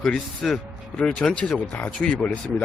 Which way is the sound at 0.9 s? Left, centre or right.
Centre.